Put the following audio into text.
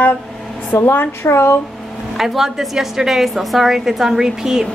Cilantro. I vlogged this yesterday, so sorry if it's on repeat.